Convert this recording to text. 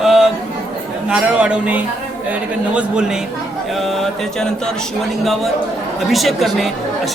नारळ वाढवणे, या ठिकाणी नवस बोलणे, त्याच्यानंतर शिवलिंगावर अभिषेक करणे अशा.